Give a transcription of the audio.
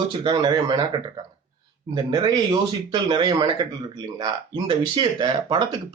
யோசிச்சிருக்காங்க, நிறைய மெனக்கட்டிருக்காங்க. இந்த நிறைய யோசித்தல், நிறைய மெனக்கட்டல் இருக்கு இல்லைங்களா? இந்த விஷயத்த படத்துக்கு.